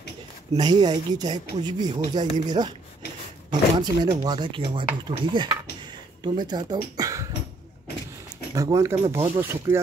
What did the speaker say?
नहीं आएगी, चाहे कुछ भी हो जाए। ये मेरा भगवान से मैंने वादा किया हुआ है दोस्तों, ठीक है। तो मैं चाहता हूँ भगवान का मैं बहुत बहुत शुक्रिया।